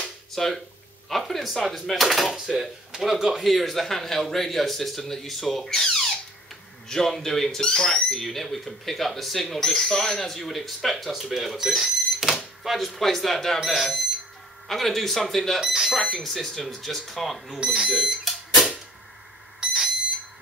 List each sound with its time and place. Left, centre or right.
0.3 s speech: centre
3.3 s a man's voice: centre
14.7 s a man's voice: centre
15.6 s speech: centre
16.1 s a man's voice: centre
17.7 s fire alarm: centre
19.6 s alarm: centre